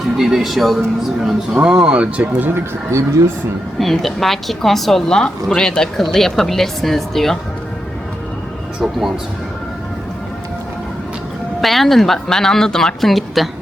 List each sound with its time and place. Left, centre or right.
0.2 s a woman's voice: centre
1.6 s speech: centre
2.6 s speech: right
3.8 s a woman's voice: centre
8.8 s a woman's voice: centre
11.6 s a woman's voice: centre